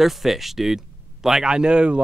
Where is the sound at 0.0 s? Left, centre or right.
Centre.